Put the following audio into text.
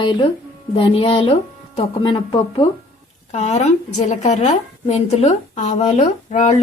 ధనియాలు, తొక్కమినపప్పు, కారం, జీలకర్ర, మెంతులు, ఆవాలు, రాళ్ళు.